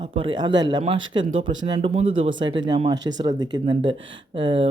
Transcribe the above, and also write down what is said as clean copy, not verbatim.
അപ്പോൾ പറയും, അതല്ല മാഷ്ക്ക് എന്തോ പ്രശ്നം, 2-3 ദിവസമായിട്ട് ഞാൻ മാഷെ ശ്രദ്ധിക്കുന്നുണ്ട്.